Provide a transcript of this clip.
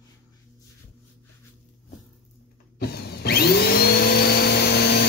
(no speech)